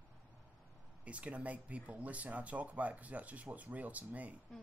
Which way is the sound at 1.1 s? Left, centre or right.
Centre.